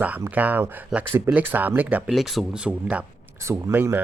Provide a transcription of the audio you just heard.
39 หลัก 10 เป็นเลข 3 เลขดับเป็นเลข 0 0 ดับ 0 ไม่มา